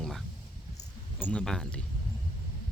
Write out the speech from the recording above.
มา เอาเมือบ้านติ